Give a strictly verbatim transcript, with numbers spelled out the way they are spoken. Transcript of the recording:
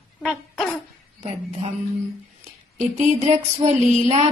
बद्धम्। इति दृक्स्वलीला।